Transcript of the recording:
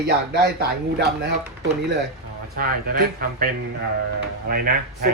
อยากได้สายงูดำนะครับ ตัวนี้เลย อ๋อใช่จะได้ทำเป็นอะไรนะ